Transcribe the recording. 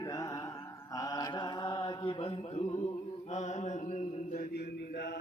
ಹಾಡಾಗಿ ಬಂತು ಆನಂದದಿಂದ.